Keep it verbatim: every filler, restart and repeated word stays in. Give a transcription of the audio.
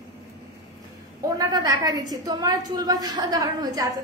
ওড়নাটা দেখা দিচ্ছি। তোমার চুল বাঁধা দারুণ হয়েছে। আচ্ছা।